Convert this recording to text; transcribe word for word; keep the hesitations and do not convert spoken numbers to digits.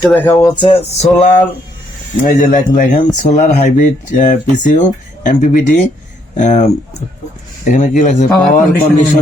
দেখাবো হচ্ছে সোলার, এই যে লেখ- দেখেন, solar hybrid PCU MPPT. এখানে কি লাগছে? পাওয়ার কন্ডিশন।